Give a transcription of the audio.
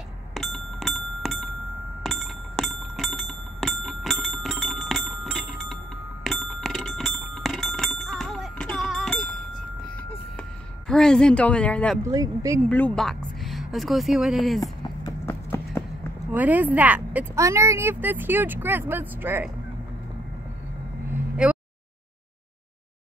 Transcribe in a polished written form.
Oh my God. Present over there, that big, big blue box. Let's go see what it is. What is that? It's underneath this huge Christmas tree. It